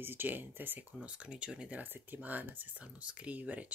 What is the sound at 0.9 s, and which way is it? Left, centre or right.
Speech, centre.